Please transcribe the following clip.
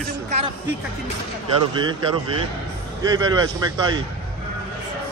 Um cara pica aqui no seu canal. Quero ver, quero ver. E aí, velho Ed, como é que tá aí?